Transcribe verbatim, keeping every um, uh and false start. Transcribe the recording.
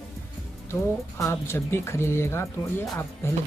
तो आप जब भी खरीदिएगा तो ये आप पहले।